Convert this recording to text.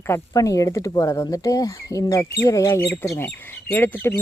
Cut பண்ணி எடுத்துகிட்டு போகிறத வந்துட்டு இந்த கீரையாக எடுத்துருவேன். எடுத்துகிட்டு.